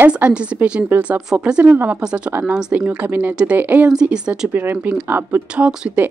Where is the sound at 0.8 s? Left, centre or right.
Right.